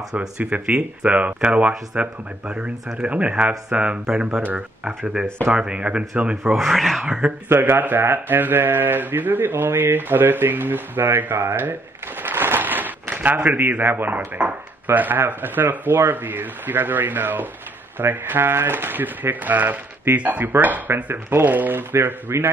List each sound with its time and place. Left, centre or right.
0.4 s speech: right
6.5 s speech: centre
7.1 s speech: centre
7.4 s speech: right
12.2 s a sound: right
13.1 s speech: right
13.6 s speech: right
20.9 s speech: right
21.5 s speech: right